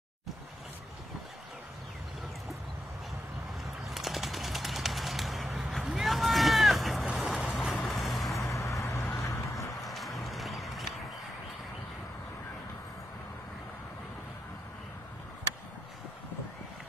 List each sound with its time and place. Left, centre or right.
3.9 s bird: centre
5.9 s vehicle: centre
8.5 s vehicle: left
9.2 s a sound: left
9.8 s music: centre